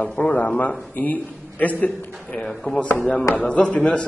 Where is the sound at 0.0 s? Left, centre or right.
Left.